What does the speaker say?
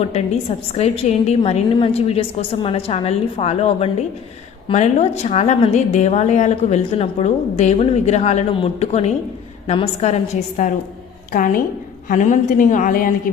కొట్టండి, సబ్స్క్రైబ్ చేయండి. మరిన్ని మంచి వీడియోస్ కోసం మన ఛానల్ని ఫాలో అవ్వండి. మనలో చాలామంది దేవాలయాలకు వెళ్తున్నప్పుడు దేవుని విగ్రహాలను ముట్టుకొని నమస్కారం చేస్తారు. కానీ హనుమంతుని ఆలయానికి